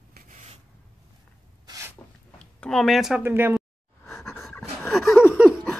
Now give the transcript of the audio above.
Come on, man. Stop them damn.